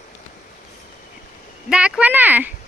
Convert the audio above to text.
दाखवा ना.